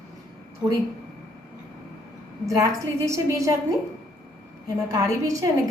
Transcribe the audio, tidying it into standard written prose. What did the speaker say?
થોડી દ્રાક્ષ લીધી છે બે જાતની, એમાં કાળી બી છે અને